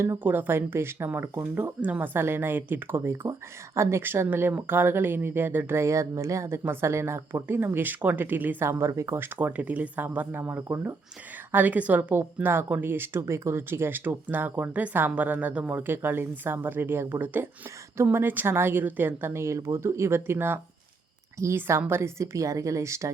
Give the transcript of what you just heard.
ಇದನ್ನು ಕೂಡ ಫೈನ್ ಪೇಸ್ಟ್ನ ಮಾಡಿಕೊಂಡು ಮಸಾಲೆನ ಎತ್ತಿಟ್ಕೋಬೇಕು. ಅದು ನೆಕ್ಸ್ಟ್ ಆದಮೇಲೆ ಕಾಳುಗಳೇನಿದೆ ಅದು ಡ್ರೈ ಆದಮೇಲೆ ಅದಕ್ಕೆ ಮಸಾಲೆನ ಹಾಕ್ಬಿಟ್ಟು ನಮ್ಗೆ ಎಷ್ಟು ಕ್ವಾಂಟಿಟಿಲಿ ಸಾಂಬಾರು ಬೇಕೋ ಅಷ್ಟು ಕ್ವಾಂಟಿಟಿಲಿ ಸಾಂಬಾರನ್ನ ಮಾಡಿಕೊಂಡು ಅದಕ್ಕೆ ಸ್ವಲ್ಪ ಉಪ್ಪನ್ನ ಹಾಕ್ಕೊಂಡು ಎಷ್ಟು ಬೇಕೋ ರುಚಿಗೆ ಅಷ್ಟು ಉಪ್ಪನ್ನ ಹಾಕ್ಕೊಂಡ್ರೆ ಸಾಂಬಾರು ಅನ್ನೋದು ಮೊಳಕೆ ಕಾಳಿನ ಸಾಂಬಾರು ರೆಡಿ ಆಗಿಬಿಡುತ್ತೆ. ತುಂಬಾ ಚೆನ್ನಾಗಿರುತ್ತೆ ಅಂತಲೇ ಹೇಳ್ಬೋದು. ಇವತ್ತಿನ ಈ ಸಾಂಬಾರು ರೆಸಿಪಿ ಯಾರಿಗೆಲ್ಲ ಇಷ್ಟ.